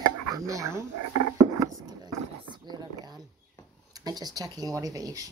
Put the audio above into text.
And now, just giving it a swirl around and just chucking whatever extra